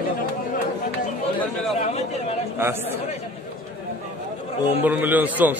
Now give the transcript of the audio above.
Ast. 11 million so'm.